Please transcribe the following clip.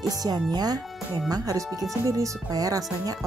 Isiannya memang harus bikin sendiri supaya rasanya